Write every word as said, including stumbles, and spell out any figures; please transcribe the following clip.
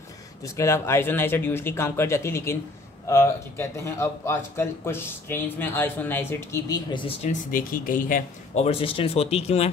जिसके खिलाफ आइसोनाइजिड यूजली काम कर जाती है, लेकिन क्या कहते हैं, अब आजकल कुछ स्ट्रेन्स में आइसोनाइजिड की भी रेजिस्टेंस देखी गई है। और रेजिस्टेंस होती क्यों है?